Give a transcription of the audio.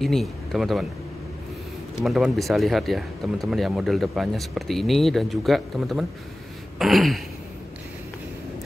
Ini teman-teman. Teman-teman bisa lihat ya teman-teman ya, model depannya seperti ini, dan juga teman-teman.